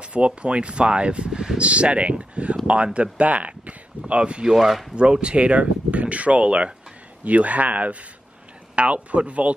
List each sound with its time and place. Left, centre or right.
0.0 s speech: right
4.1 s speech: right
4.6 s speech: centre
4.9 s speech: right
5.4 s speech: right
7.2 s speech: right